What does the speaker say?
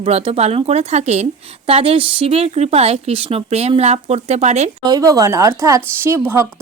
ব্রত পালন করে থাকেন তাদের শিবের কৃপায় কৃষ্ণ প্রেম লাভ করতে পারেন। শৈবগণ অর্থাৎ শিব ভক্ত।